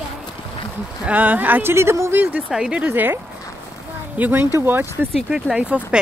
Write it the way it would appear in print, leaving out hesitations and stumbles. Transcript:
Actually, the movie is decided, Uzair. You're going to watch The Secret Life of Pets.